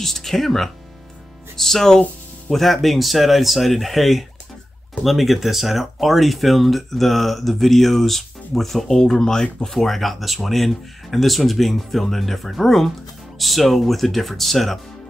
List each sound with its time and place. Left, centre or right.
0.0 s speech: centre
9.7 s speech: centre